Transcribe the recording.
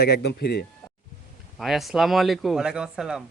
একদম ফ্রি। ভাই আসসালামু আলাইকুম। ওয়ালাইকুম আসসালাম।